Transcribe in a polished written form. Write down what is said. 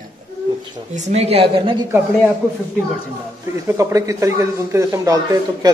अच्छा। इसमें क्या करना कि कपड़े आपको 50% डालना। तो इसमें कपड़े किस तरीके से धुलते हैं? जैसे हम डालते हैं तो क्या?